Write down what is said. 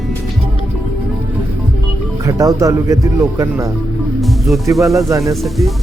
खटाव तालुक्यातील लोकांना ज्योतिबाला जाण्यासाठी.